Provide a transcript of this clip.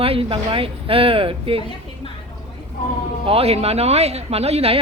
ไว้ยืนบังไว้ เออที่ อ๋อเห็นหมาน้อยหมาน้อยอยู่ไหน